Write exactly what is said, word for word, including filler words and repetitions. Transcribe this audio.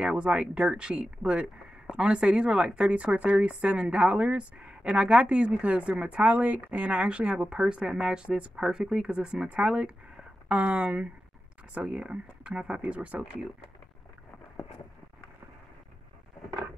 That was like dirt cheap, but I wanna say these were like thirty-two or thirty-seven dollars. And I got these because they're metallic, and I actually have a purse that matched this perfectly because it's metallic. Um, so yeah, and I thought these were so cute.